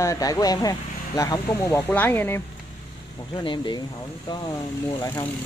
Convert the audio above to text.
Trại của em ha là không có mua bò của lái nha anh em. Một số anh em điện hỏi có mua lại không.